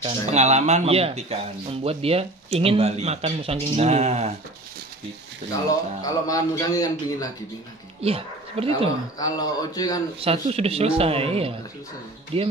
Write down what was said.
Pengalaman membuktikan. Membuat dia ingin kembali makan Musang King dulu. Nah, gitu. Kalau makan Musang King kan pingin lagi, pingin lagi. Iya, seperti itu. Kalau Oce kan satu sudah selesai ya. Selesai. Dia.